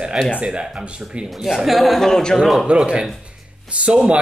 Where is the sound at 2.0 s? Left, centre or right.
Centre.